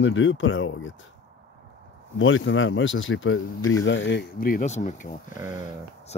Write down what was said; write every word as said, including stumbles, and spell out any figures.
Du på det här laget? Var lite närmare så jag slipper vrida, eh, vrida så mycket. Va? Eh.